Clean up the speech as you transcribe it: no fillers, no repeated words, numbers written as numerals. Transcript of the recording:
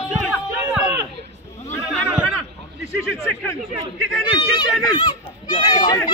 Decision seconds. Get there, loose, get there, loose.